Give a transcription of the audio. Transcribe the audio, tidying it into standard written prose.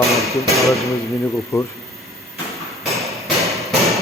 Selamünaleyküm. Aracımız Mini Cooper.